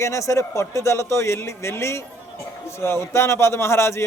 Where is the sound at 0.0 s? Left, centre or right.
Left.